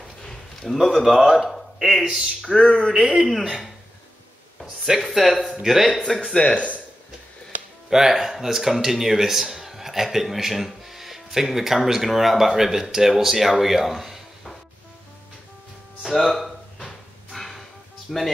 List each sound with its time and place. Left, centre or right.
0.2 s a man's voice: centre
2.0 s speech: centre
2.4 s speech: centre
3.3 s a man's voice: centre
6.4 s speech: left
7.9 s speech: centre
16.0 s drawer open or close: centre
18.1 s a man's voice: centre